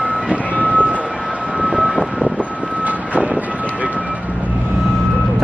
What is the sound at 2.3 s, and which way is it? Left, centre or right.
Vehicle, right.